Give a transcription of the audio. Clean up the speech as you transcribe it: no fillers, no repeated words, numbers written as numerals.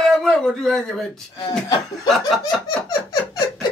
Mwe kũtiwa kĩveti.